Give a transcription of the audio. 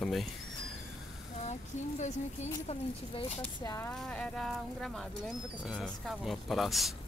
Também. Aqui em 2015, quando a gente veio passear, era um gramado. Lembra que as pessoas ficavam uma aqui? Praça.